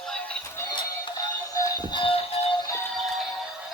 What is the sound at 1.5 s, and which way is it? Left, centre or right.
Train, left.